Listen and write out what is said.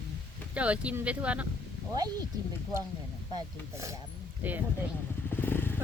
เจ้าก็กินไปทั่วเนาะ โอ้ยกินไปท่วงเนี่ยนะป้ากินประจำ เด้ พูดได้ไง